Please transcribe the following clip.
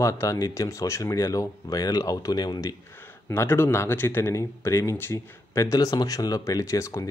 వార్త నిత్యం సోషల్ మీడియాలో వైరల్ అవుతూనే ఉంది. నటుడు నాగచైతన్యని ప్రేమించి పెద్దల సమక్షంలో పెళ్లి చేసుకుంది.